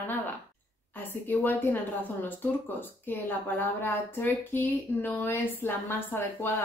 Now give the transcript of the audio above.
Nada. Así que igual tienen razón los turcos, que la palabra Turkey no es la más adecuada.